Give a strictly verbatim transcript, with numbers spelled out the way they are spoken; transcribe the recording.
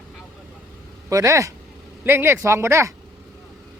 เปิดเลย เร่งเลขสองหมดเด้อ